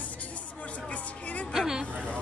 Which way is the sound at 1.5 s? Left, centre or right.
Centre.